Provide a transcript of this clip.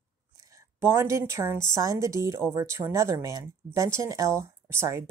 Bond in turn signed the deed over to another man, Benton L.